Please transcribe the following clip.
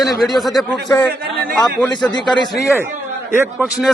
અને વિડીયો સાથે પ્રૂફ છે. આ પોલીસ અધિકારી શ્રીએ એક પક્ષને.